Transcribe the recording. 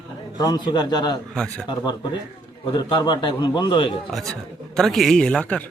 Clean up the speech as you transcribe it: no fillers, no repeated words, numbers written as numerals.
Brown sugar যারা কারবার করে, ওদের কারবারটা এখন বন্ধ হয়ে গেছে। আচ্ছা, তারা কি এই এলাকার?